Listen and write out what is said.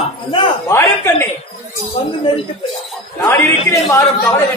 வாரும் கண்ணே, வந்து நான் இருக்கிறேன், வாரும், கவலை.